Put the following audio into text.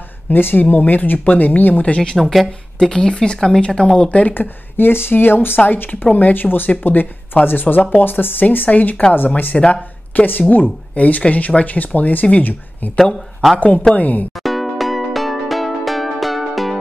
Nesse momento de pandemia, muita gente não quer ter que ir fisicamente até uma lotérica e esse é um site que promete você poder fazer suas apostas sem sair de casa, mas será que é seguro? É isso que a gente vai te responder nesse vídeo. Então, acompanhem!